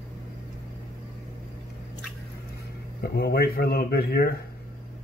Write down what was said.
But we'll wait for a little bit here.